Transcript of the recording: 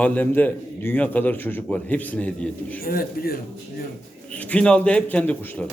Mahallemde dünya kadar çocuk var. Hepsini hediye etmiş. Evet biliyorum, biliyorum. Finalde hep kendi kuşları.